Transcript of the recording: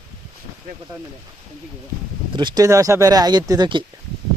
ದೃಷ್ಟಿ ದೋಷ ಬೇರೆ ಆಗಿತ್ತು ಇದಕ್ಕೆ.